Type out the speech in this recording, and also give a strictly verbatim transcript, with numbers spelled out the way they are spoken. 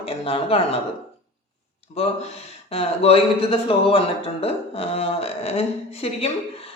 എന്നാണ് കാണുന്നത്. അപ്പോൾ going with the flow വന്നിട്ടുണ്ട്. ശരിക്കും.